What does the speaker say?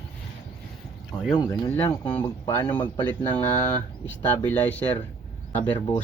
O yun, ganun lang kung paano magpalit ng stabilizer cover.